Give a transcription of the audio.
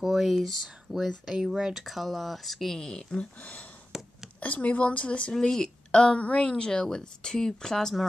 Toys with a red colour scheme. Let's move on to this Elite Ranger with two plasma.